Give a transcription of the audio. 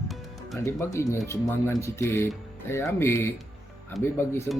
Ha, dia baginya sumbangan sikit. Saya ambil. Habis bagi semua.